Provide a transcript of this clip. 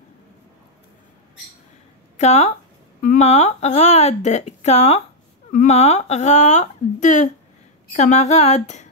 Camarade, camarade, camarade.